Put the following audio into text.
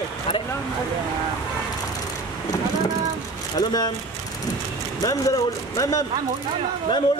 अरे hello ma'am, ma'am जरा hold, ma'am ma'am ma'am hold.